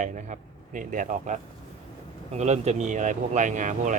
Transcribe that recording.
นะครับ นี่แดดออกแล้ว มันก็เริ่มจะมีอะไรพวกรายงานพวกอะไร